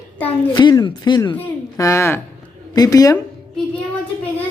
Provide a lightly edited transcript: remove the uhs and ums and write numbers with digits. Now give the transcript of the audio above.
Tanzil. Film, film. হ্যাঁ। PPM? PPM হচ্ছে।